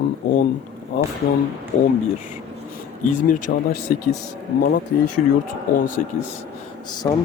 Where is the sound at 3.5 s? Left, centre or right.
Left.